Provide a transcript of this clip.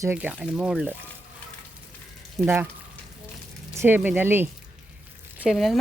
വയ്ക്കാം അതിന് മുകളിൽ. എന്താ ചേമ്പിന്റെ അല്ലേ? ചേമ്പിന്റെ.